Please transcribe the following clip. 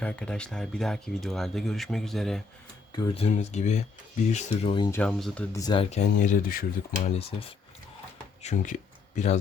Arkadaşlar, bir dahaki videolarda görüşmek üzere. Gördüğünüz gibi bir sürü oyuncağımızı da dizerken yere düşürdük maalesef. Çünkü biraz